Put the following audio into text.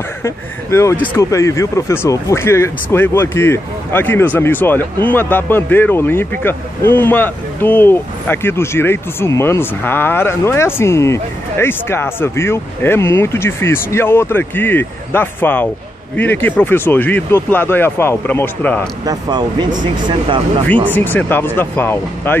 Meu, desculpa aí, viu, professor, porque escorregou aqui. Aqui, meus amigos, olha, uma da bandeira olímpica, uma do aqui dos direitos humanos, rara, não é assim, é escassa, viu? É muito difícil. E a outra aqui da FAO. Vire aqui, professor, vire do outro lado aí a FAO para mostrar. Da FAO, 25 centavos da 25 centavos da FAO. Tá?